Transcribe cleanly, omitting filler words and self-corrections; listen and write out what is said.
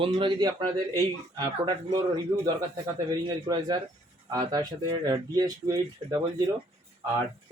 বন্ধুরা, যদি আপনাদের এই প্রোডাক্টগুলোর রিভিউ দরকার থাকে, তাহলে বেরিঙ্গার ইকুয়ালাইজার, তার সাথে DS2800 আর।